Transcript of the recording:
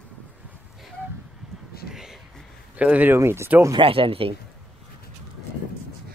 Quick video of me. Just don't press anything.